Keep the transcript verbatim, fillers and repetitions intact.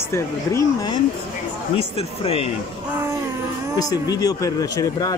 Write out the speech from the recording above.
Mister Dream and Mister Frank. Questo è il video per celebrare.